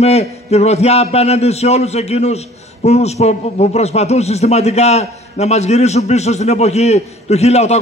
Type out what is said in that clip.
Τη γροθιά απέναντι σε όλους εκείνους που προσπαθούν συστηματικά να μας γυρίσουν πίσω στην εποχή του